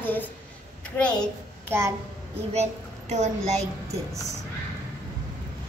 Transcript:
This crane can even turn like this.